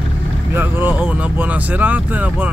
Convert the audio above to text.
Vi auguro una buona serata e una buona